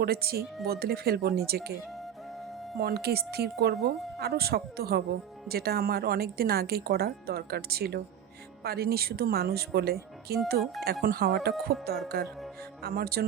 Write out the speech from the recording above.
করেছি বদলে ফেলবো নিজেকে, মনকে স্থির করব, আরও শক্ত হব, যেটা আমার অনেক দিন আগেই করা দরকার ছিল। পারিনি শুধু মানুষ বলে, কিন্তু এখন হওয়াটা খুব দরকার আমার জন্য।